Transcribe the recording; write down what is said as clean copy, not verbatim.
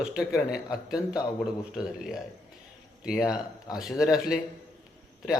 स्पष्ट करणे अत्यंत अवघड गोष्ट झालेली आहे. ते या असे जरी असले तरी.